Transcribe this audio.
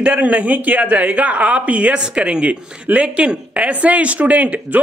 नहीं किया जाएगा, आप यस करेंगे। लेकिन ऐसे स्टूडेंट जो